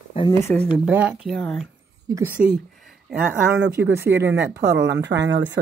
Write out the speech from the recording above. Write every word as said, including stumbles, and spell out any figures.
And this is the backyard. You can see, I, I don't know if you can see it in that puddle. I'm trying to